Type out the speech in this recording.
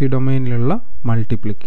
ഡൊമൈനിലുള്ള multiplication.